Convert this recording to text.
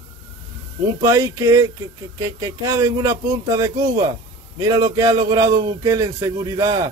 Un país que cabe en una punta de Cuba. Mira lo que ha logrado Bukele en seguridad.